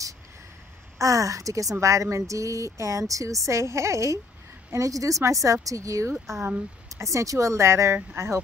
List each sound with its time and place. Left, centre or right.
0.9 s speech: right
4.7 s speech: right
6.1 s speech: centre
7.0 s speech: right